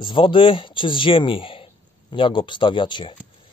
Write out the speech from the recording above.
Z wody czy z ziemi? Jak obstawiacie?